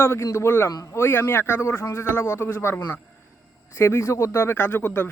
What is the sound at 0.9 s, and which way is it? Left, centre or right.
Speech, left.